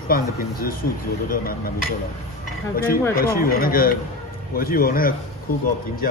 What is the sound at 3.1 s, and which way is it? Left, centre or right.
Speech, left.